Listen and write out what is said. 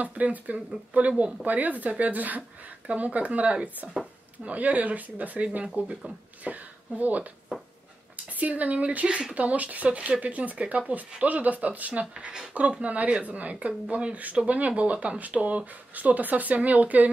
В принципе, по-любому порезать, опять же, кому как нравится. Но я режу всегда средним кубиком. Вот. Сильно не мельчите, потому что все-таки пекинская капуста тоже достаточно крупно нарезанная. Как бы, чтобы не было там, что что-то совсем мелкое.